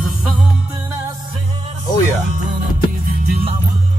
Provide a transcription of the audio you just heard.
Oh yeah.